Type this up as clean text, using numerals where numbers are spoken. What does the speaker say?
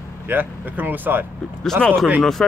Yeah, the criminal side. It's not a criminal offence.